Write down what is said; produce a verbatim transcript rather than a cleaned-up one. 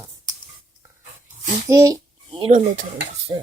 이게 이런 데 들어있어요.